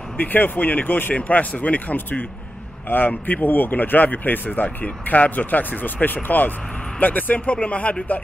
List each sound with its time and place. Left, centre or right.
0.2 s speech: left
1.1 s speech: left